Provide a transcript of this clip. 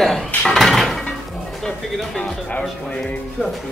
Start picking up and you start power clean.